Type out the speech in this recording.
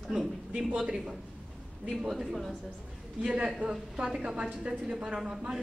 Nu, dimpotrivă. Dimpotrivă. Ele, toate capacitățile paranormale.